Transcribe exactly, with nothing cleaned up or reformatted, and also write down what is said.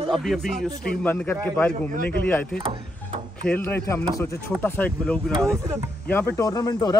अभी अभी स्ट्रीम बंद करके बाहर घूमने के लिए आए थे, खेल रहे थे। हमने सोचा छोटा सा एक व्लॉग बना रहे। यहाँ पे टूर्नामेंट हो रहा है।